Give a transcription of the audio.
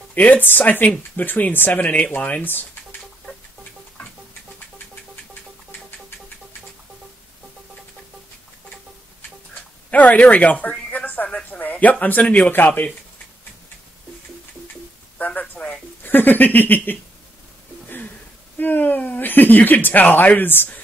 It's, I think, between 7 and 8 lines. All right, here we go. Are you going to send it to me? Yep, I'm sending you a copy. Send it to me. You can tell I was.